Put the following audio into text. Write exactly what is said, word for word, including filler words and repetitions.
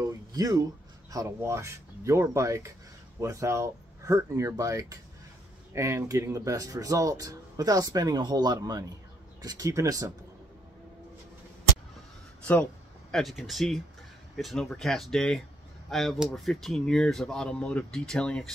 You how to wash your bike without hurting your bike and getting the best result without spending a whole lot of money. Just keeping it simple. So, as you can see, it's an overcast day. I have over fifteen years of automotive detailing experience.